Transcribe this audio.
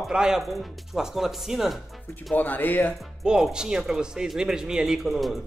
Praia, bom churrascão na piscina. Futebol na areia. Boa altinha pra vocês. Lembra de mim ali quando